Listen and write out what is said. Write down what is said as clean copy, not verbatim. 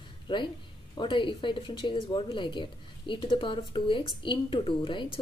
right? If I differentiate this, what will I get? E to the power of 2x into 2, right? So